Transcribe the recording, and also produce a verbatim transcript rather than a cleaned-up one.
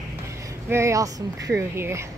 Very awesome crew here.